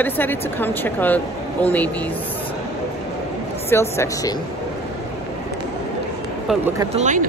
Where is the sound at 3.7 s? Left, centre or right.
Centre.